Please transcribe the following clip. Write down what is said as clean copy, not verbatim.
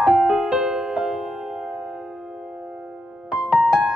(no speech)